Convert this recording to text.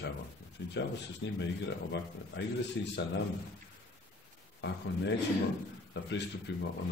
Đavo. Znači, đavo se s njima igra ovako, a igra se i sa nama. Ako nećemo da pristupimo.